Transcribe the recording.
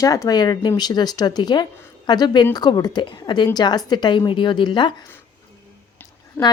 ಅಥವಾ 2 ನಿಮಿಷದಷ್ಟೊತ್ತಿಗೆ ಅದು ಬೆಂದ್ಕೊಬಿಡುತ್ತೆ. ಅದೇನು ಜಾಸ್ತಿ ಟೈಮ್ ಹಿಡಿಯೋದಿಲ್ಲ.